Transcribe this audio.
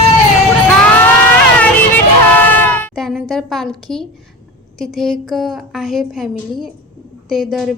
त्यानंतर पालखी, तिथे एक आहे फॅमिली, ते दर.